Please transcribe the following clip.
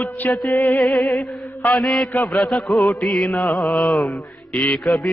ఉచ్యతే అనేక వ్రతకోటీనాం ఏక.